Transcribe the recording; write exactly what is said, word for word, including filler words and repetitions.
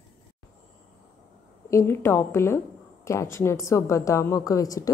ഇനി ടോപ്പിൽ കാഷ്യൂനട്ട്സോ ബദാമോ ഒക്കെ വെച്ചിട്ട്.